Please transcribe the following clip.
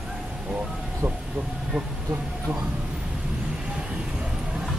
おっとっとっとっとっと。